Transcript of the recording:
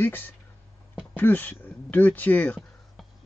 X plus 2 tiers.